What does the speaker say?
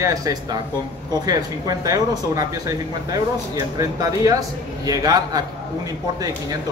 Es esta, coger 50 euros o una pieza de 50 euros y en 30 días llegar a un importe de 500.